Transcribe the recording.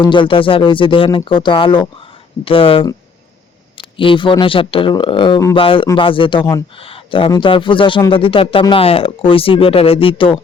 জ্বলতাছে। আর ওই যে দেখেন কত আলো। তো এই 6:45 বাজে তখন। তো আমি তো আর পূজা সন্ধ্যা দিতে পারতাম না, কইছি বেটারে দিত।